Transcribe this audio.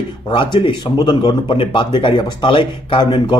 राज्यले सम्बोधन गर्नुपर्ने बाध्यकारी अवस्थालाई कार्यान्वयन।